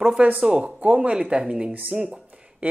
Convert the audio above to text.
Professor, como ele termina em 5,